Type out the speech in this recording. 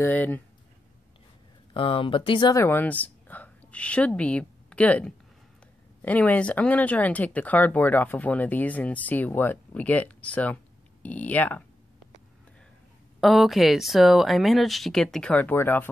Good. But these other ones should be good. Anyways, I'm gonna try and take the cardboard off of one of these and see what we get. So, yeah. Okay, so I managed to get the cardboard off.